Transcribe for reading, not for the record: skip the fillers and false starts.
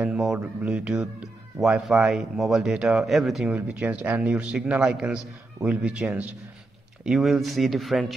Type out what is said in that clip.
Mode, Bluetooth, Wi-Fi, mobile data, everything will be changed, and your signal icons will be changed. You will see different.